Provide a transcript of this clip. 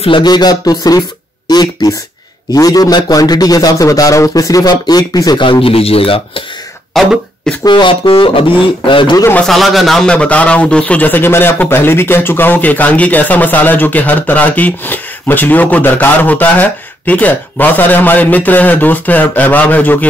लगेगा तो सिर्फ एक पीस, ये जो मैं क्वांटिटी के हिसाब से बता रहा हूं उसमें सिर्फ आप एक पीस एकांगी लीजिएगा। अब इसको आपको अभी जो जो मसाला का नाम मैं बता रहा हूं दोस्तों, जैसे कि मैंने आपको पहले भी कह चुका हूं कि एकांगी एक ऐसा मसाला है जो कि हर तरह की मछलियों को दरकार होता है, ठीक है। बहुत सारे हमारे मित्र हैं, दोस्त हैं, अहबाब है जो कि